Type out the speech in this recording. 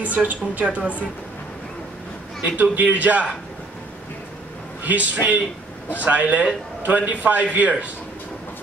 Church pungcha to ase. Itu girja history saile 25 years.